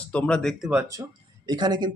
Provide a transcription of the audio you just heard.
তোমরা দেখতে পাচ্ছ এখানে কিন্তু।